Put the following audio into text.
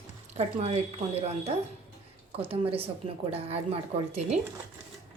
Cut ಮಾಡಿ ಇಟ್ಕೊಂಡಿರೋಂಥ ಕೊತ್ತಂಬರಿ ಸೊಪ್ಪನ್ನು ಕೂಡ ಆ್ಯಡ್ ಮಾಡ್ಕೊಳ್ತೀನಿ.